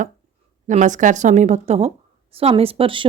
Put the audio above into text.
नमस्कार स्वामी भक्त हो, स्वामी स्पर्श.